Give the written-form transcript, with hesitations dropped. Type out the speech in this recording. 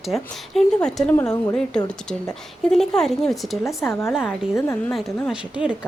രണ്ട് വറ്റൽമുളകും കൂടി ഇട്ട് കൊടുത്തിട്ടുണ്ട്. ഇതിലേക്ക് അരിഞ്ഞു വെച്ചിട്ടുള്ള സവാള ആഡ് ചെയ്ത് നന്നായിട്ടൊന്ന് വഴറ്റിയെടുക്കാം.